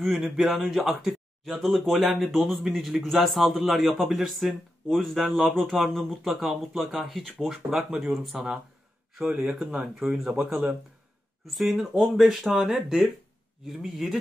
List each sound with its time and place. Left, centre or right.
0.0 s speech: centre
9.2 s speech: centre
11.7 s speech: centre